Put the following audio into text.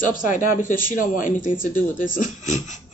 Upside down because she don't want anything to do with this.